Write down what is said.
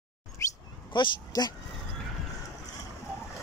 Koş gel.